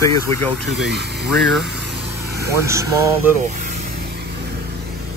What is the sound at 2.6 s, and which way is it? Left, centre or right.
Speech, centre.